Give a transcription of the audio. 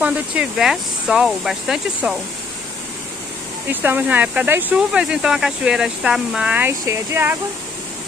Quando tiver sol, bastante sol. Estamos na época das chuvas, então a cachoeira está mais cheia de água.